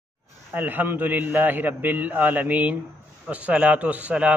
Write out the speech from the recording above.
الحمد للہ رب العالمین، والصلاة والسلام۔